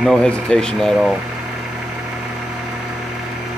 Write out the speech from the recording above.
No hesitation at all.